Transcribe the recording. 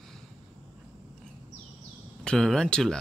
Tarantula.